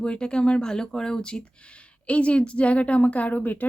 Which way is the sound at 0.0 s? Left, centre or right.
Centre.